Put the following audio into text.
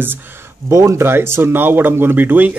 Bone dry. So now what I'm going to be doing